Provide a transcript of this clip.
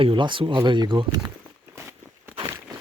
Lasu, ale jego.